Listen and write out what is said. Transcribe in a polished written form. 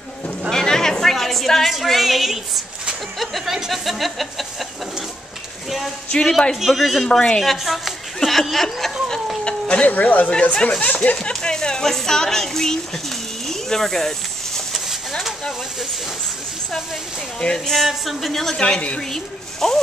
And I have Frankenstein brains. Yeah. Judy buys boogers and brains. Chocolate cream. I didn't realize I got so much shit. I know. Wasabi green peas. Them are good. And I don't know what this is. Does this have anything on it? We have some vanilla diet cream. Oh.